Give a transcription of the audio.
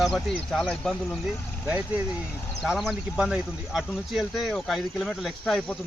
కాబట్టి చాలా ఇబ్బందులు ఉంది. దయచేసి చాలా మందికి ఇబ్బంది అవుతుంది. అటు నుంచి వెళ్తే ఒక 5 కిలోమీటర్లు ఎక్స్ట్రా అయిపోతుంది.